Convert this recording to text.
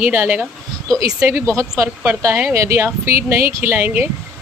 डालेगा। तो इससे भी बहुत फ़र्क पड़ता है यदि आप फीड नहीं खिलाएंगे।